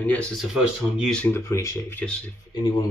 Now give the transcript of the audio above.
And yes, it's the first time using the Preshave, just if anyone